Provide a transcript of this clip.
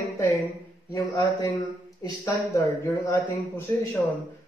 Maintain yung ating standard, yung ating position.